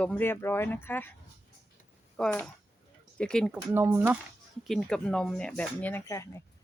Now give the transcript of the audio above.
มเรียบร้อยนะคะ ก็ จะกินกับนมเนาะกินกับนมเนี่ยแบบนี้นะคะนี่